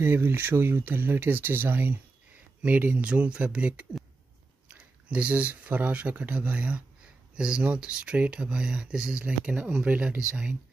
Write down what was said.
I will show you the latest design made in Zoom fabric. This is Farasha cut abaya. This is not straight abaya. This is like an umbrella design.